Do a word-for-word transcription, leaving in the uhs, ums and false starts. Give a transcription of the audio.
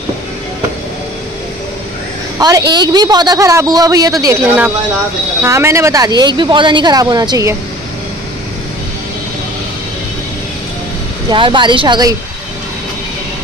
और एक भी पौधा खराब हुआ भैया तो देख लेना आप। हाँ मैंने बता दिया, एक भी पौधा नहीं खराब होना चाहिए। यार बारिश आ गई।